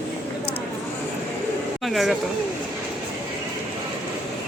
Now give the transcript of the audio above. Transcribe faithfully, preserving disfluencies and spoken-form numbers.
ಆಗತ್ತ.